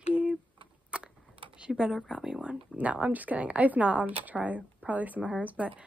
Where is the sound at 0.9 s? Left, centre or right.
Centre.